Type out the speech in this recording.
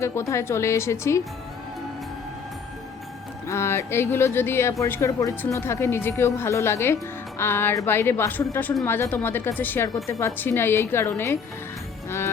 কোথায় চলে এসেছি। আর এইগুলো যদি পরিষ্কার পরিচ্ছন্ন থাকে নিজেকেও ভালো লাগে। আর বাইরে বাসন টাসন মাজা তোমাদের কাছে শেয়ার করতে পারছি না এই কারণে।